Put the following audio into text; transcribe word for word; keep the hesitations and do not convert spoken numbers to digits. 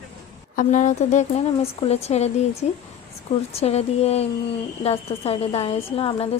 আপনারা তো দেখলেন আমি স্কুলে ছেড়ে দিয়েছি। স্কুল ছেড়ে দিয়ে রাস্তার সাইডে দাঁড়িয়েছিলাম আপনাদের।